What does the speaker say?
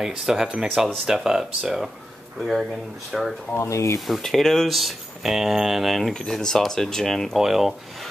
I still have to mix all this stuff up, so we are going to start on the potatoes and then get to the sausage and oil.